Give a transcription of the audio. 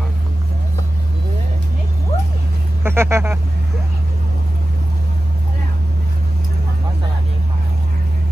สวัสดีค่ะ